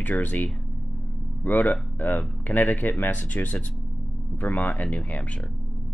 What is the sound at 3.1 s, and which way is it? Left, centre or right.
Speech, left.